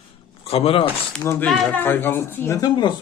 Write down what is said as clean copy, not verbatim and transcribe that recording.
Kamera açısından değil ya. Ben Kaygan. tutayım. Neden burası?